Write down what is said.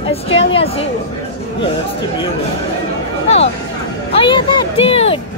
Australia Zoo. Yeah, that's the beauty. Oh. Oh yeah, that dude.